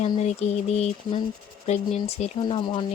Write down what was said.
అందరికీ ఇది 8th month ప్రెగ్నెన్సీలో నా మార్నింగ్.